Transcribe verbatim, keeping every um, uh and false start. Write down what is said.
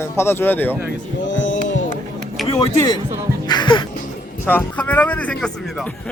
받아줘야 돼요. 네, 알겠습니다. 우리 화이팅! 자, 카메라맨이 생겼습니다.